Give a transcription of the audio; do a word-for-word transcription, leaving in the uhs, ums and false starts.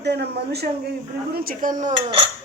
ನಮ್ಮ ಮನುಷ್ಯಂಗೆ ಇಬ್ರಿಗೂ ಚಿಕನ್.